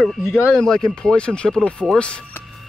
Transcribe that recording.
You gotta like employ centripetal force.